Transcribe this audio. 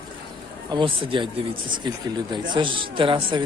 Або сидять, дивіться, скільки людей. Це ж тераса.